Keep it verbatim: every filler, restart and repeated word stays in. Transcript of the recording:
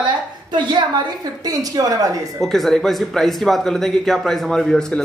है, तो ये हमारी पचास इंच की होने वाली है sir. Okay sir, एक बार इसकी प्राइस की बात कर लेते हैं कि क्या प्राइस हमारे व्यूअर्स के लिए।